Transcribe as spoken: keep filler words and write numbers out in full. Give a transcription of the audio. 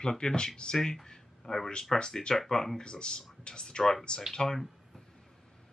Plugged in, as you can see. I will just press the eject button because that's I can test the drive at the same time.